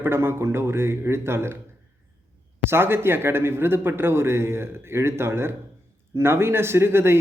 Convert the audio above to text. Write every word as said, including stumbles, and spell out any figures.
பிறப்பிடமாக கொண்ட ஒரு எழுத்தாளர். சாகித்ய அகாடமி விருது பெற்ற ஒரு எழுத்தாளர். நவீன சிறுகதை.